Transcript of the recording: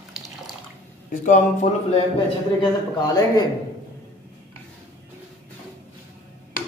इसको हम full flame पे अच्छे तरीके से पका लेंगे।